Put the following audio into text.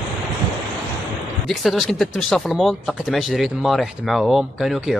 ديك الساعة فاش كنت تمشى في المول تلاقيت مع شي دراري تما، ريحت معاهم، كانوا.